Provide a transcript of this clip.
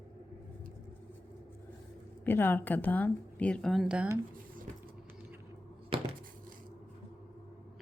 Bir arkadan, bir önden.